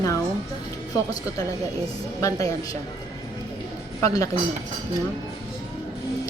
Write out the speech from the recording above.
Now, focus ko talaga is bantayan siya. Paglaki niya. No?